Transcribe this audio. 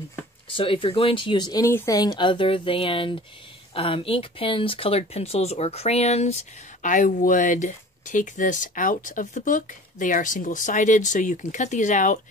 So if you're going to use anything other than ink pens, colored pencils, or crayons, I would take this out of the book. They are single-sided, so you can cut these out.